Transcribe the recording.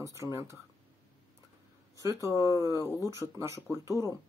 Инструментах. Все это улучшит нашу культуру.